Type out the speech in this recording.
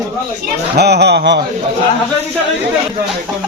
হ্যাঁ হ্যাঁ হ্যাঁ।